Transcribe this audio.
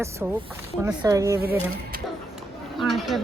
Soğuk. Bunu söyleyebilirim. Arkada.